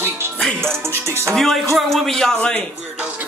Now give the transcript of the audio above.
If you ain't crunk with me, y'all lame.